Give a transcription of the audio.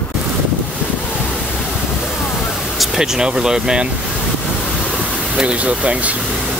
It's pigeon overload, man. Look at these little things.